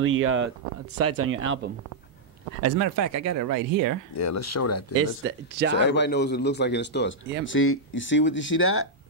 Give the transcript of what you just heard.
The sides on your album. As a matter of fact, I got it right here. Yeah, let's show that there. It's the so everybody knows what it looks like in the stores. Yeah. See, you see that?